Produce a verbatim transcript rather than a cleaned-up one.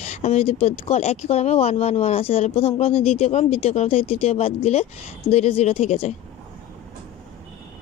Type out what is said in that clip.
আমি যদি একই কলামে one one one আছে, তাহলে প্রথম কলাম থেকে দ্বিতীয় কলাম, দ্বিতীয় কলাম থেকে তৃতীয় বাদ গেলে দুইটা জিরো থেকে যায়।